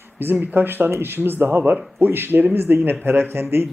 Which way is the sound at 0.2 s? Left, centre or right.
Right.